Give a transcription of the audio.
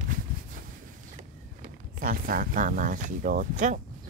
笹かましろちゃん。